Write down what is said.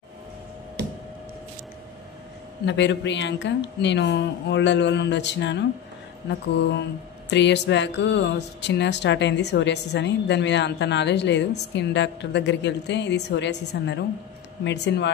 నా పేరు ప్రియాంక. నేను ఓల్డ్ అల్వాల్ నుండి వచ్చినాను. నాకు 3 years back చిన్నగా స్టార్ట్ అయింది సోరియాసిస్ అని. దాని మీద అంత నాలెడ్జ్ లేదు. స్కిన్ డాక్టర్ దగ్గరికి వెళ్తే ఇది సోరియాసిస్ అన్నారు. మెడిసిన్.